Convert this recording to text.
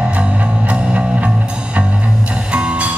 (no speech)